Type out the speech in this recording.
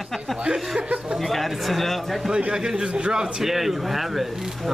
You got it set up. Like, I can just drop two. Yeah, you have it.